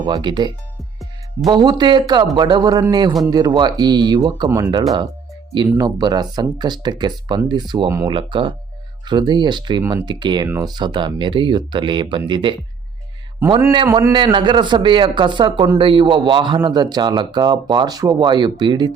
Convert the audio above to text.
ವಾಗಿದೆ. ಬಹುತೇಕ ಬಡವರನ್ನೇ ಹೊಂದಿರುವ ಈ ಯುವಕ ಮಂಡಳ ಇನ್ನೊಬ್ಬರ ಸಂಕಷ್ಟಕ್ಕೆ ಸ್ಪಂದಿಸುವ ಮೂಲಕ ಹೃದಯ ಶ್ರೀಮಂತಿಕೆಯನ್ನು ಸದಾ ಮೆರೆಯುತ್ತಲೇ ಬಂದಿದೆ. ಮೊನ್ನೆ ಮೊನ್ನೆ ನಗರಸಭೆಯ ಕಸ ಕೊಂಡೊಯ್ಯುವ ವಾಹನದ ಚಾಲಕ ಪಾರ್ಶ್ವವಾಯು ಪೀಡಿತ.